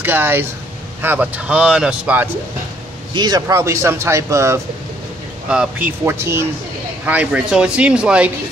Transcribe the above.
Guys have a ton of spots. These are probably some type of P14 hybrid. So it seems like